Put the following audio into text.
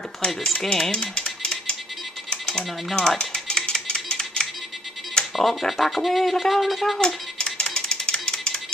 To play this game when I'm not. Oh, I'm gonna back away. Look out, look out.